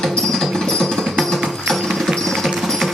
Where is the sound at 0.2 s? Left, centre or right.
Centre.